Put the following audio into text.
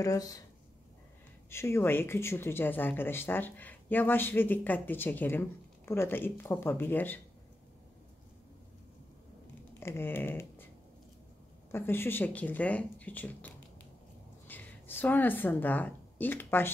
Şu yuvayı küçülteceğiz arkadaşlar. Yavaş ve dikkatli çekelim. Burada ip kopabilir. Evet. Bakın şu şekilde küçülttüm. Sonrasında ilk başta